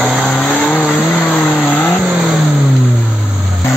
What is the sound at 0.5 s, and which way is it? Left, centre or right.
Vehicle, centre.